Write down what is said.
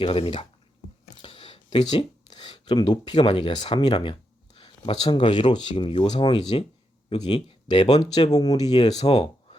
개가 됩니다. 되겠지? 그럼 높이가 만약에 3이라면 마찬가지로 지금 이 상황이지. 여기 네 번째 봉우리에서.